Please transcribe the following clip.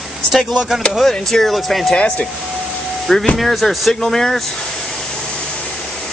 Let's take a look under the hood. Interior looks fantastic. Rearview mirrors are signal mirrors.